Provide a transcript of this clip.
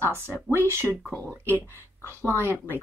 us that we should call it Cliently.